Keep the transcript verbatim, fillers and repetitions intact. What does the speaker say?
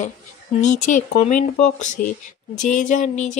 নিচে কমেন্ট বক্সে যে যার নিজের।